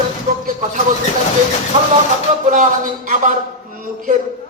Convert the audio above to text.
বিপক্ষে কথা বলতে থাকবে, আল্লাহ পাক রব্বুল আলামিন আবার মুখের।